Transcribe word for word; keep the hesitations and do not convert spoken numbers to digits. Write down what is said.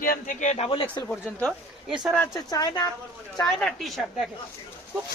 Medium থেকে double XL পর্যন্ত। এছাড়া আছে চায়না চায়না T shirt, দেখেন খুব।